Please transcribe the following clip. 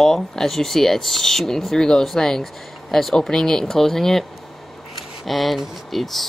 As you see, it's shooting through those things. As opening it and closing it, and it's